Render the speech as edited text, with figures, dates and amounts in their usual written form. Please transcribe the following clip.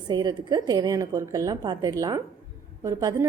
செய்கிறதுக்கு தேவையான பொருட்கள்லாம் பார்த்துடலாம். ஒரு 15